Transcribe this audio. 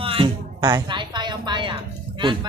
นี่ไป สายไฟเอาไปอ่ะ พุ่น